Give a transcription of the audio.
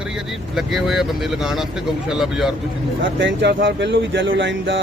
رہی ہے جی، لگے ہوئے آ بندے لگاؤن واسطے، گؤشالا بازار توں شروع۔ سر، 3-4 سال پہلاں وی یلو لائن دا۔